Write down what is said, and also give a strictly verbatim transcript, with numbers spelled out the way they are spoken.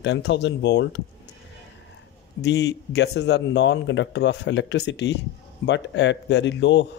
ten thousand volt. The gases are non-conductor of electricity, but at very low